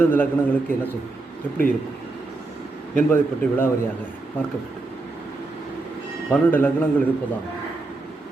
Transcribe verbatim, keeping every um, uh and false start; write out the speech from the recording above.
இந்த லக்னங்களுக்கு என்ன சொல்லும், எப்படி இருக்கும் என்பதை பற்றி விலாவரியாக பார்க்க வேண்டும். பன்னெண்டு லக்னங்கள் இருப்பதால்.